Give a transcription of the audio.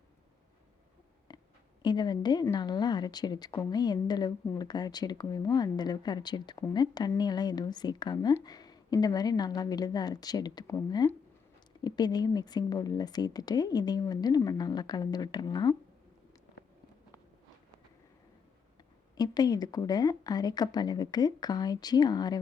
இதை வந்து நல்லா அரைச்சி எடுத்துக்கோங்க. எந்த அளவுக்கு உங்களுக்கு அரைச்சி எடுக்க முடியுமோ அந்த அளவுக்கு அரைச்சி எடுத்துக்கோங்க. தண்ணியெல்லாம் எதுவும் சேர்க்காம இந்த மாதிரி நல்லா விழுத அரைச்சி எடுத்துக்கோங்க. இப்போ இதையும் மிக்சிங் பவுலில் சேர்த்துட்டு இதையும் வந்து நம்ம நல்லா கலந்து விட்டுறலாம். இப்போ இது கூட அரை கப் அளவுக்கு காய்ச்சி ஆற